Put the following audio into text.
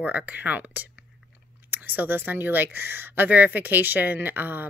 Account. So they'll send you like a verification.